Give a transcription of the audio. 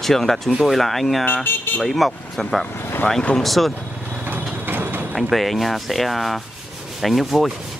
Trường đặt chúng tôi là anh lấy mộc sản phẩm và anh Công Sơn. Anh về anh sẽ đánh nước vôi.